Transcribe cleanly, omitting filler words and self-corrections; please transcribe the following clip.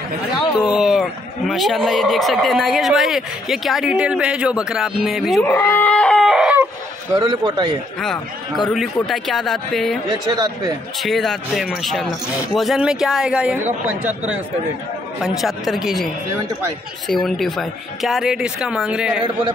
तो माशाल्लाह ये देख सकते हैं। नागेश भाई, ये क्या डिटेल पे है जो बकरा आपने अभी जो पकड़ा है? करोली कोटा ये। हाँ, करोली कोटा। क्या दांत पे है? ये 6 दांत पे है। 6 दांत पे है माशाल्लाह। वजन में क्या आएगा ये? 75 है उसका वेट। 75 kg। 75। 75। क्या रेट इसका मांग रहे हैं? रेट बोले।